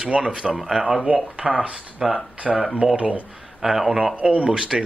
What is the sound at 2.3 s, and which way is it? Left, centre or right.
Speech, right.